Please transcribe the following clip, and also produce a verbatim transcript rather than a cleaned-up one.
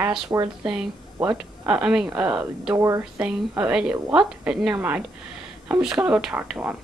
Password thing. What? Uh, I mean, uh, door thing. Uh, what? Uh, never mind. I'm just gonna go talk to him.